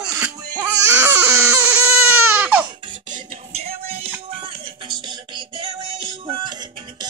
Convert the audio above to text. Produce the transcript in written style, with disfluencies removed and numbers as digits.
Don't care where you are, I just wanna be there where you are.